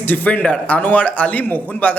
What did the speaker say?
Defender Anwar Ali Mohun Bagan.